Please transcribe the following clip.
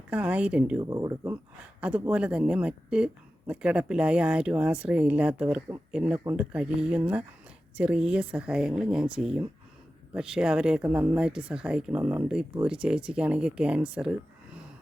1000 രൂപ കൊടുക്കും. അതുപോലെ തന്നെ മറ്റ് കിടപ്പിലായ ആരും ആശ്രയമില്ലാത്തവർക്കും എന്നെക്കൊണ്ട് കഴിയുന്ന ചെറിയ സഹായങ്ങൾ ഞാൻ ചെയ്യും. പക്ഷേ അവരെയൊക്കെ നന്നായിട്ട് സഹായിക്കണമെന്നുണ്ട്. ഇപ്പോൾ ഒരു ചേച്ചിക്കാണെങ്കിൽ ക്യാൻസർ.